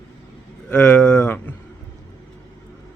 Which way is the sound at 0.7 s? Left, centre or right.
Centre.